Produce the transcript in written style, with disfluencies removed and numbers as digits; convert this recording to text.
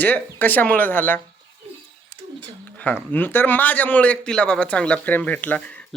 म्हणजे कशामुळं झाला? हां, तर माझ्यामुळे एक तिला बाबा चांगला फ्रेम भेटला.